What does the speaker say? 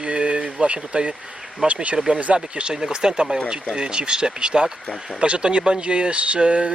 Właśnie tutaj masz mieć robiony zabieg, jeszcze innego stenta mają ci wszczepić, tak? Tak. Także to nie będzie jeszcze.